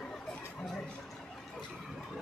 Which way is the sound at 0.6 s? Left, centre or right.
Centre.